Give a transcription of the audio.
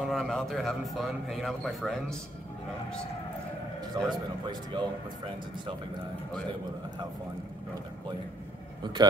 When I'm out there having fun, hanging out with my friends, you know. It's always been a place to go with friends and stuff like that. Just able to have fun, go out there and play. Okay.